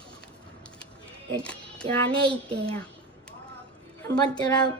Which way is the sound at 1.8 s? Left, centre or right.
Centre.